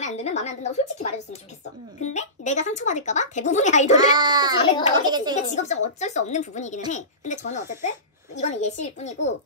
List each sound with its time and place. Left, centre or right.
0.0 s speech: left
3.9 s a child's voice: centre
4.6 s speech: centre
5.0 s a child's voice: centre
5.3 s speech: left